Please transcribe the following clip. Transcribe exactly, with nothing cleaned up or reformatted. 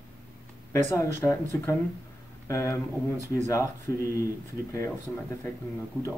besser gestalten zu können, ähm, um uns, wie gesagt, für die, für die Playoffs im Endeffekt eine gute